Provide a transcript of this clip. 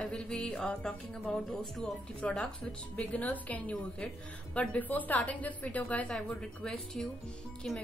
I will be talking about those two of the products which beginners can use it. But before starting this video guys, I would request you कि